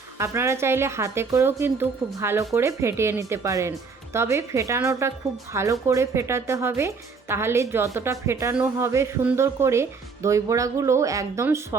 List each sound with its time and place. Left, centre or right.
0.2 s speech: centre